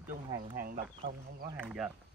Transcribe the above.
Chung hàng hàng độc không, không có hàng dở.